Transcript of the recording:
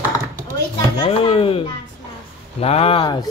Last.